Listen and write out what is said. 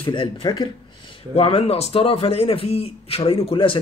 في القلب، فاكر؟ وعملنا قسطره فلقينا في شرايينه كلها.